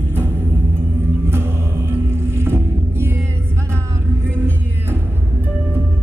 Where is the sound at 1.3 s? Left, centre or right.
Right.